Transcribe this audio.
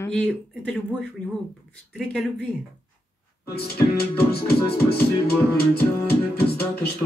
И эта любовь у него в треке о любви. Ты мне должен сказать спасибо. Делали пиздато, что.